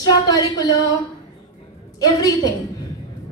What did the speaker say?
Extracurricular, everything.